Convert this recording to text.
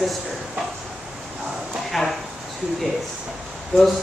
Sister had two kids. Those